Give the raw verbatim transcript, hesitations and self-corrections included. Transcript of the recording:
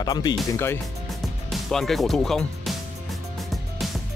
Trăm tỷ tiền cây, toàn cây cổ thụ không.